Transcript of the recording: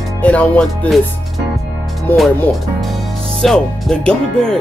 And I want this more and more. So, the Gummibear